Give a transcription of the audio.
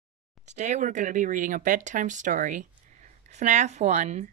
Today we're going to be reading a bedtime story, FNAF 1,